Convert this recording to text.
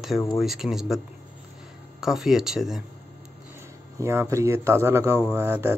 थे वो इसकी निस्बत काफ़ी अच्छे थे। यहाँ पर ये ताज़ा लगा हुआ है।